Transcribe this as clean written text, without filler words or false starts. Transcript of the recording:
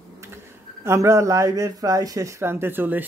আমরা লাইভের প্রায় শেষ প্রান্তে চলে।